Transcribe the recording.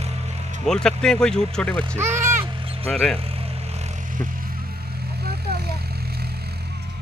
बोल सकते हैं कोई झूठ छोटे बच्चे? अरे।